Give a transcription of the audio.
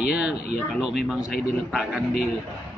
Ya kalau memang saya diletakkan di